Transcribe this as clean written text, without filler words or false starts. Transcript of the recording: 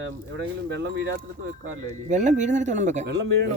എവിടെയെങ്കിലും വെള്ളം വീഴാത്തടത്ത് വെക്കാറില്ലേ? വെള്ളം വീഴുന്നിടത്ത് വേണം വെക്കാൻ. വെള്ളം വീഴണം.